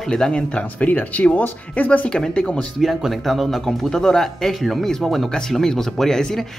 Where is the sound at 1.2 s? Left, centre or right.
Left.